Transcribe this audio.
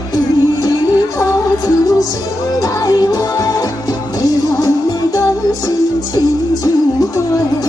对你吐出心内话，迷恋的感情亲像花。